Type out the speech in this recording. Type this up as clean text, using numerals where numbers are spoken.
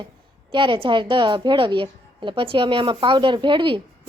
ત્યારે જાહેર ભેળવીએ. એટલે પછી અમે આમાં પાવડર ભેળવી.